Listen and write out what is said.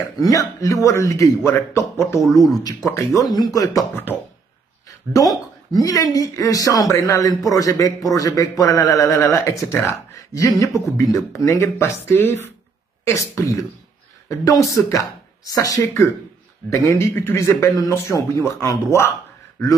Ña li war a liggéey war a toppatoo loolu ci côté yoon, ñu ngi koy toppatoo. Donc ñi leen di chambre naan leen projet beeg projet beeg la et cetera, yéen ñëpp a ko bind ne ngeen Pastef esprit la. Dans ce cas, sachez que da ngeen di utiliser benn notion bu ñuy wax en droit. Le